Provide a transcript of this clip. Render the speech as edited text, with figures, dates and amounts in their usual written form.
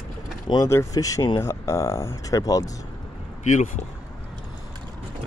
One of their fishing tripods. Beautiful.